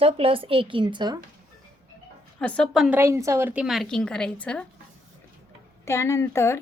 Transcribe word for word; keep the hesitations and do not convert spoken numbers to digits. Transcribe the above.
Plus एक inch असं पंधरा इंचावरती मार्किंग करायचं. त्यानंतर.